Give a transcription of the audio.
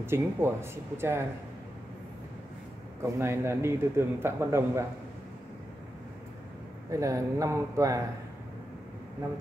Chính của Ciputra. Cổng này là đi từ tường Phạm Văn Đồng vào. Đây là 5 tòa. 5.